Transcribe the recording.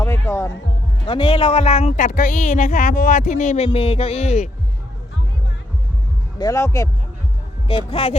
ไปก่อน ตอนนี้เรากำลังจัดเก้าอี้นะคะ เพราะว่าที่นี่ไม่มีเก้าอี้ เดี๋ยวเราเก็บค่าใช้